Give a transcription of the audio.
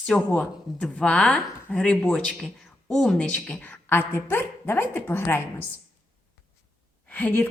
Всього два грибочки. Умнички. А тепер давайте пограємось. Дітки,